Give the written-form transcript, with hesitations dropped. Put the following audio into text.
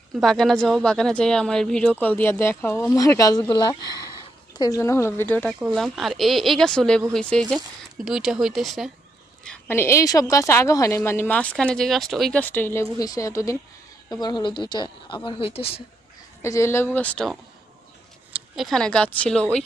বাগানে যাও, বাগানে যাই আমার ভিডিও কল দিয়া দেখাও আমার গাছগুলা, সেই জন্য হলো ভিডিওটা করলাম। আর এই গাছও লেবু হয়েছে, এই যে দুইটা হইতেছে, মানে এই সব গাছ আগে হয় নাই, মানে মাঝখানে যে গাছটা ওই গাছটাই লেবু হয়েছে এতদিন, এবার হলো দুইটা আবার হইতেছে। এই যে লেবু গাছটাও এখানে গাছ ছিল ওই।